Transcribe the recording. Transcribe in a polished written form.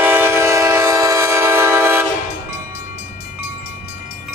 (no speech)